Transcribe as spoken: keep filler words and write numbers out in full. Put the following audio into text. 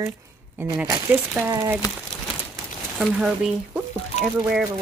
And then I got this bag from Hobbii. Woo, everywhere, everywhere.